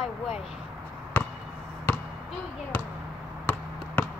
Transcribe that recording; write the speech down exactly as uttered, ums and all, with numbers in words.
My way. Do it, get over.